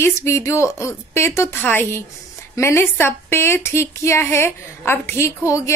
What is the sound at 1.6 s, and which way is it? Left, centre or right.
Speech, left.